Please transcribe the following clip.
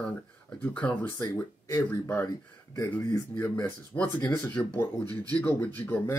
I do conversate with everybody that leaves me a message. Once again, this is your boy OG Jigo with Jigo